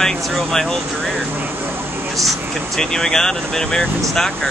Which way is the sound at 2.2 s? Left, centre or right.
Centre.